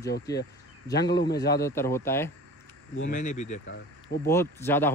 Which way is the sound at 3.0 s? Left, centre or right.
Left.